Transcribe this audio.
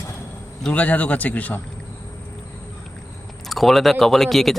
দুর্গা জাদু খাচ্ছে কৃষ্ণ। কপালে দেখ, কপালে কি এঁকেছে।